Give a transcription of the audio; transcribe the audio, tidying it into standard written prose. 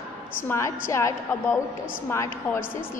Smart chart about smart horses.